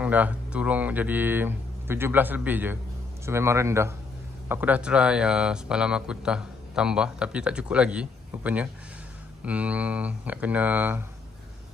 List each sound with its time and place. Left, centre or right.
0.0 s speech: centre